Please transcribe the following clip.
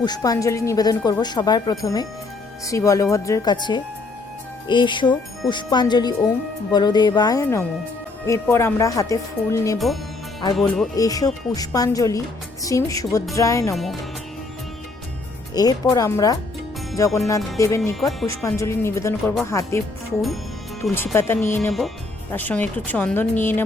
পুষ্পাঞ্জলি নিবেদন করব সবার প্রথমে শ্রী বলভদ্রের কাছে। এসো পুষ্পাঞ্জলি ওম বলদেবায় নমঃ। এরপর আমরা হাতে ফুল নেব আর বলবো এসো পুষ্পাঞ্জলি শ্রীম সুভদ্রায় নমঃ। এরপর আমরা জগন্নাথ দেবের নিকট পুষ্পাঞ্জলি নিবেদন করব। হাতে ফুল, তুলসী পাতা নিয়ে নেব, তার সঙ্গে একটু চন্দন নিয়ে নেব।